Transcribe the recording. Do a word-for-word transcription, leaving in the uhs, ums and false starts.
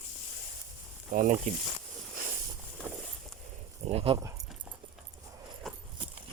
ว่ามันจิ นะครับ